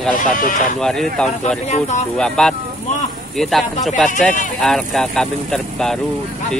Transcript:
Tanggal 1 Januari tahun 2024. Kita akan coba cek harga kambing terbaru di